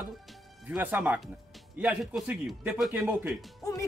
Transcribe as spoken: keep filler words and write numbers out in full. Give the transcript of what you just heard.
Viu essa máquina. E a gente conseguiu. Depois queimou o quê? O